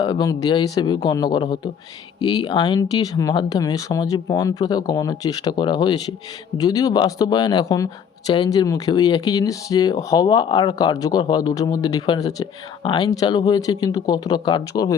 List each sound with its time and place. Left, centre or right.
0.0 s speech: centre